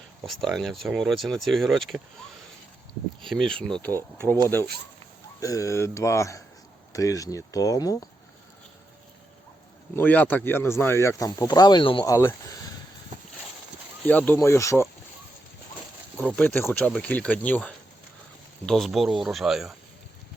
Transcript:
Остання в цьому році на ці огірочки. Хімічно то проводив 2 тижні тому. Ну, я не знаю, як там по-правильному, але я думаю, що кропити хоча б кілька днів до збору урожаю.